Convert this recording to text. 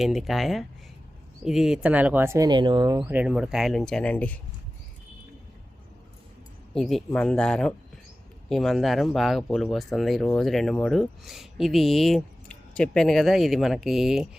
కాయ. ఇది విత్తనాల కోసమే నేను 2-3 కాయలు ఉంచానండి. ఇది మందారం. ఈ మందారం బాగా పూలు పోస్తుంది రోజు 2-3. ఇది చెప్పాను కదా, ఇది మనకి.